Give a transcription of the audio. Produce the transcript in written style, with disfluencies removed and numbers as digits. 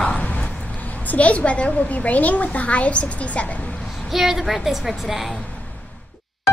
Today's weather will be raining with the high of 67. Here are the birthdays for today.